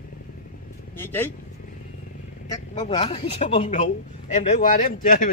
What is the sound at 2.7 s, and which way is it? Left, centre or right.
A man's voice, left.